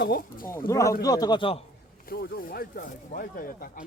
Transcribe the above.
누나 들어가 자. 저 Y자, Y자에 딱.